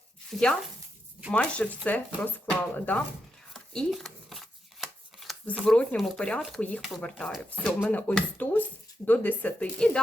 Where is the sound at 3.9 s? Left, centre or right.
Centre.